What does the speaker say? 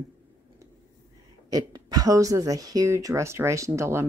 It poses a huge restoration dilemma.